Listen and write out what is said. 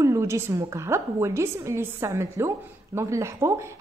كل جسم مكهرب هو الجسم اللي استعملت له، donc نلحقوا.